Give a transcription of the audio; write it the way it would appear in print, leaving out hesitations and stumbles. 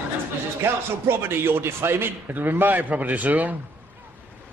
This is council property you're defaming. It'll be my property soon.